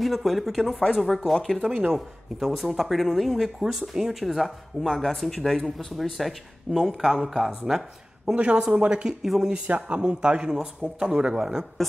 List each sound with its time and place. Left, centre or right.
0.0 s speech: centre
8.4 s a man's voice: right
9.2 s speech: centre
9.5 s a man's voice: right